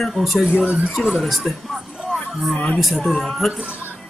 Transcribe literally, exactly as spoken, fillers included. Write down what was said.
और शायद ये वाला नीचे वाला रास्ता है। हाँ आगे सेट हो यार। हट।